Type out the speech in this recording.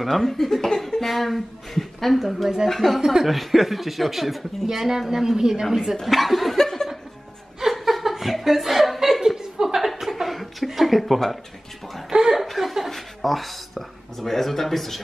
Nem? Nem. Nem tudok vezetni. Nincs is jogsid. Ja, nem úgy, nem vezetem. Köszönöm, egy kis pohárkám. Csak egy pohár. Csak egy kis pohár. Azt a... Az a baj, ezután biztos, hogy